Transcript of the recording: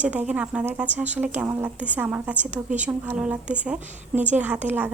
দেখেন আপনাদের কাছে আসলে কেমন লাগতেছে, আমার কাছে তো ভীষণ ভালো লাগতেছে নিজের হাতে লাগা।